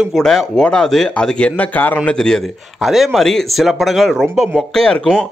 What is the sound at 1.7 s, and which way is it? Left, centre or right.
Speech, left.